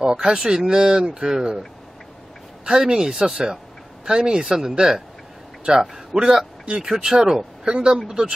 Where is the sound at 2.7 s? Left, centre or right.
Centre.